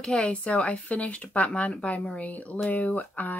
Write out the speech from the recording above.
Okay, so I finished Batman by Marie Lu.